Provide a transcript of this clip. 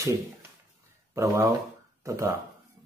છે. પ્રભાવ તથા.